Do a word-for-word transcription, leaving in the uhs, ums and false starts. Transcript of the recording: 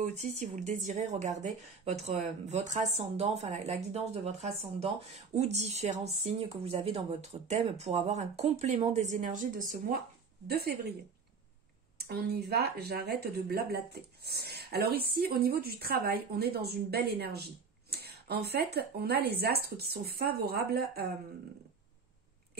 Aussi, si vous le désirez, regardez votre, votre ascendant, enfin la, la guidance de votre ascendant ou différents signes que vous avez dans votre thème pour avoir un complément des énergies de ce mois de février. On y va, j'arrête de blablater. Alors ici, au niveau du travail, on est dans une belle énergie. En fait, on a les astres qui sont favorables euh,